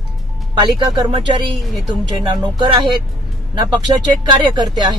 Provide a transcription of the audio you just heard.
पालिका कर्मचारी हे तुमचे ना नोकर आहेत ना पक्षाचे कार्यकर्ते आहेत.